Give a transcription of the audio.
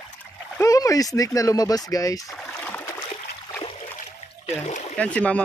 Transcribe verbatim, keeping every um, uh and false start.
Oh, may snake na lumabas, guys. Yan. Yan si Mama.